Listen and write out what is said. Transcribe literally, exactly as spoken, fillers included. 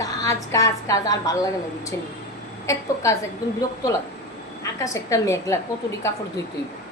কাজ কাজ কাজ আর ভালো লাগে না, বুঝছেন? এত কাজ একদম বিরক্ত লাগে। আকাশ একটা মেঘলা, কতটি কাপড় ধুইতে হইব।